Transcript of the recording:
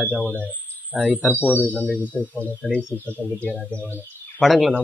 ராஜாவோட தற்போது நம்மை விட்டு போன கடைசி பட்டம் கட்டிய ராஜாவான படங்களை.